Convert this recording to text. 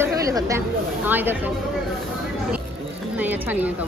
से भी ले सकते हैं। हाँ इधर से। नहीं अच्छा नहीं है।